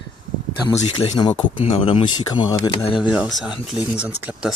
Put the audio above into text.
Da muss ich gleich nochmal gucken, aber da muss ich die Kamera leider wieder aus der Hand legen, sonst klappt das.